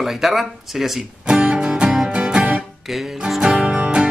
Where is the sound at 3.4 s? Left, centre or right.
Centre.